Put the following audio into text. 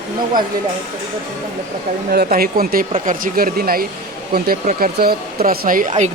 9 वाजलेले आहेत तरी दर्शन चांगल्या प्रकारे मिळत आहे. कोणत्याही प्रकारची गर्दी नाही, कोणत्याही प्रकारचा त्रास नाही.